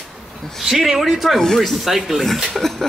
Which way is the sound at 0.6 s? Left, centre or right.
Centre.